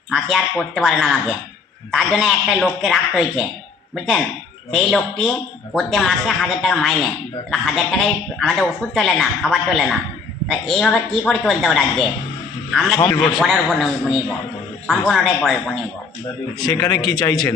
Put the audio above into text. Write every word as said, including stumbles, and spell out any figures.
মাসি আর করতে পারে না আমাকে, তার জন্য একটা লোককে রাখতে হয়েছে, বুঝছেন? সেই লোকটি প্রত্যেক মাসে হাজার টাকা মাইনে। তা হাজার টাকায় আমাদের ওষুধ চলে না, খাবার চলে না। তা এইভাবে কী করে চলতে পারে আজকে? আমরা নির্ভরশীল। পরের উপর নির্ভর, সম্পূর্ণটাই পরের উপর নির্ভর। সেখানে কি চাইছেন?